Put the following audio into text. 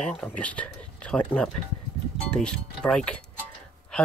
And I'm just tightening up these brake.